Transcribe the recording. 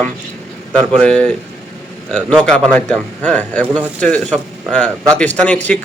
তারপরে নৌকা বানাইতাম। হ্যাঁ, এগুলো হচ্ছে সব প্রাতিষ্ঠানিক শিক্ষা।